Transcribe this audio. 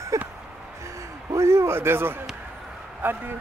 What you want? That's what I do.